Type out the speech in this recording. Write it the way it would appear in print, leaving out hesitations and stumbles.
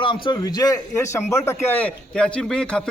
आमचं विजय हे 100% आहे याची मी खात्री.